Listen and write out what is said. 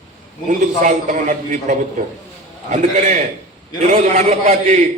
ముందుకు సాగుతా ఉన్నట్టు ఈ ప్రభుత్వం. అందుకనే ఈరోజు మండల పార్టీ.